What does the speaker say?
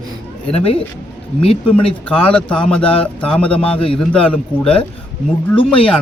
எனவே மீட்பு பணி கால தாமதமாக இருந்தாலும் கூட முழுமையான.